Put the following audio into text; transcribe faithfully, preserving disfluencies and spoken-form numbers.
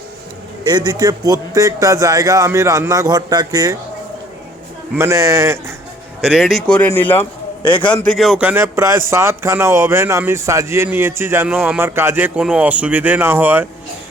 এদিকে প্রত্যেকটা জায়গা আমি রান্নাঘরটাকে মানে রেডি করে নিলাম। এখান থেকে ওখানে প্রায় সাতখানা ওভেন আমি সাজিয়ে নিয়েছি, যেন আমার কাজে কোনো অসুবিধে না হয়।